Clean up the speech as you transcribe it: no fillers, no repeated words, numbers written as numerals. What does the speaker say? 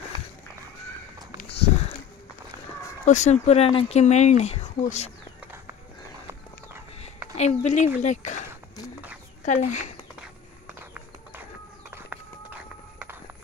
वचून पुराणाकी मेळणे ऊस. I believe like कलें.